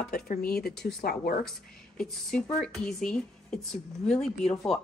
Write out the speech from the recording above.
But for me, the 2 slot works. It's super easy. It's really beautiful.